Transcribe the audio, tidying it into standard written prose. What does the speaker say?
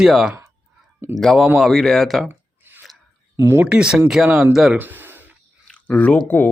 ગાવામાં આવી રહ્યા હતા. મોટી સંખ્યાના અંદર લોકો.